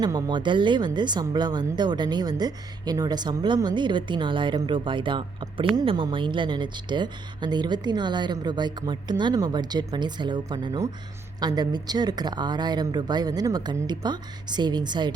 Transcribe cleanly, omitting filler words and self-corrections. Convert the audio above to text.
நம்ம முதல்லே வந்து சம்பளம் வந்த உடனே வந்து என்னோடய சம்பளம் வந்து 24,000 ரூபாய் தான் அப்படின்னு நம்ம மைண்டில் நினச்சிட்டு அந்த 24,000 ரூபாய்க்கு மட்டும்தான் நம்ம பட்ஜெட் பண்ணி செலவு பண்ணணும். அந்த மிச்சம் இருக்கிற 6,000 ரூபாய் வந்து நம்ம கண்டிப்பாக சேவிங்ஸாக.